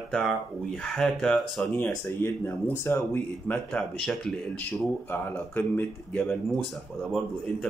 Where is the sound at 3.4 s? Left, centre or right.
Centre.